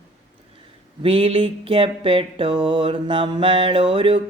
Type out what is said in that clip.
വിളിക്കപ്പെട്ടോർ നമ്മളൊരു.